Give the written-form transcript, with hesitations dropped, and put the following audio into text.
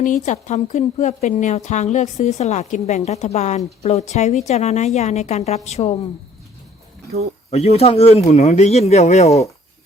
นี้จัดทำขึ้นเพื่อเป็นแนวทางเลือกซื้อสลากกินแบ่งรัฐบาล โปรดใช้วิจารณญาณในการรับชม อยู่ทางอื่นพุ่นได้ยินแว่วๆ